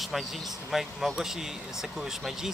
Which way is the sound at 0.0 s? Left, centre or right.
Centre.